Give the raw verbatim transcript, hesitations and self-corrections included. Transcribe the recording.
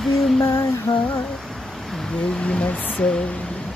You my heart, I gave you my soul.